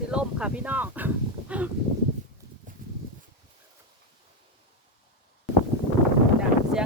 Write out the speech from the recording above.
สิล่มค่ะพี่น้อง จ้ะเสีย